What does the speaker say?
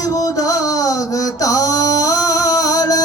ದಾಹ ತಾಳ.